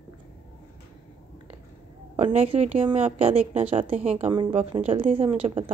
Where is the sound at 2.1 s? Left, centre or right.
Right.